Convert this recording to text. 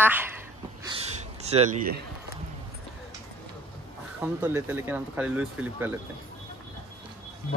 चलिए हम तो लेते, लेकिन हम तो खाली लुइस फिलिप का लेते हैं।